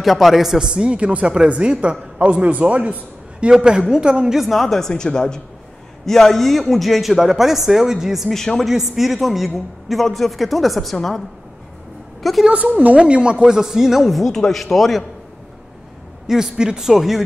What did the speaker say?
Que aparece assim, que não se apresenta aos meus olhos, e eu pergunto, ela não diz nada, essa entidade. E aí, um dia a entidade apareceu e disse: me chama de um espírito amigo. Divaldo disse: eu fiquei tão decepcionado, que eu queria assim, um nome, uma coisa assim, né? Um vulto da história. E o espírito sorriu e